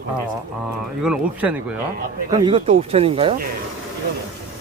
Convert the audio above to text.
이건 옵션이고요. 그럼 이것도 옵션인가요? 예, 이건.